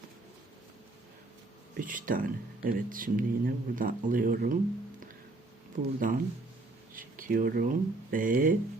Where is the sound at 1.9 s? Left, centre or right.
Right.